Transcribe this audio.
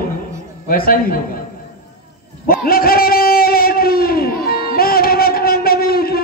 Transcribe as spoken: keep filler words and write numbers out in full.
वैसा ही होगा। लखन की, माँ जनक नंदनी की।